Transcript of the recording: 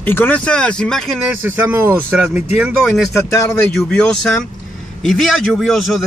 Y con estas imágenes estamos transmitiendo en esta tarde lluviosa y día lluvioso.